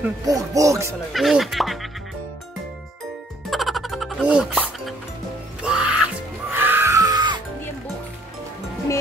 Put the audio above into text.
Box! Box! Box! Box! Hindi yan book.